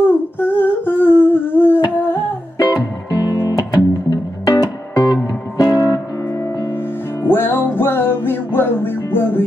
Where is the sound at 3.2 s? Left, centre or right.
Left.